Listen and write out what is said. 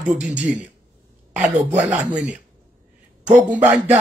Dodindi ènìyàn, á lọ bọ́ aláàánú ènìyàn. Tógun bá ń já.